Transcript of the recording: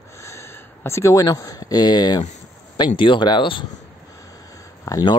Así que bueno, 22 grados al norte.